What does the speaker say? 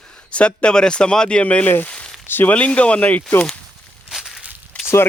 ಸತ್ತವರ ಸಮಾಧಿಯ ಮೇಲೆ ಶಿವಲಿಂಗವನ್ನು ಇಟ್ಟು ಸ್ವರ್ಗ.